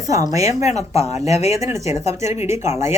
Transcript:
സമയം വേണം, തലവേദനയാണ്. ചില സമയം ചില വീഡിയോ കളയാ.